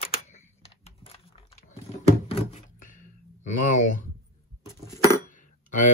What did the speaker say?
Now I